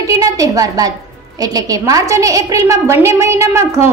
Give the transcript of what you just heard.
ધૂળેટીના તહેવાર બાદ એટલે કે માર્ચ અને એપ્રિલમાં બંને મહિનામાં ઘઉં.